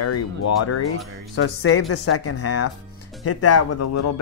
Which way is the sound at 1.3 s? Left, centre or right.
Left.